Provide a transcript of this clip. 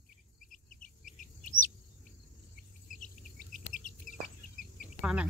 Comment.